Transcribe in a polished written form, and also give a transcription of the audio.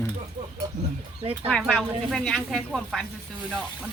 เลย ไม่เบาก็สิเป็นหยังแค่ความฝันซื่อๆเนาะมัน